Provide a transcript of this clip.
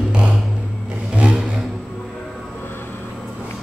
(no speech)